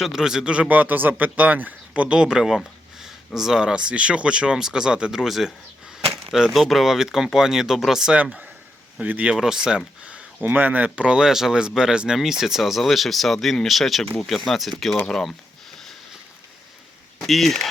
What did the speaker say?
Що, друзі, дуже багато запитань по добривам зараз. І що хочу вам сказати, друзі. Добрива від компанії Добросем, від Євросем. У мене пролежали з березня місяця, залишився один мішечок, був 15 кг. І